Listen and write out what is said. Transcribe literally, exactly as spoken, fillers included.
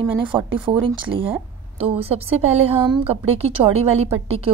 मैंने चौवालीस इंच ली है। तो सबसे पहले हम कपड़े की चौड़ी वाली पट्टी के